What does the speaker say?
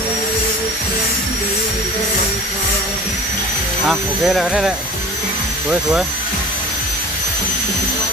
อ่ะโอเคแล้วนี่แหละ สวยสวย.